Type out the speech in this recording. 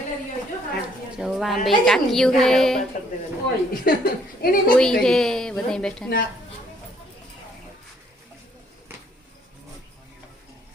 જો વા બે કાકીયું હે, ફૂઈ હે, બધા બેઠા.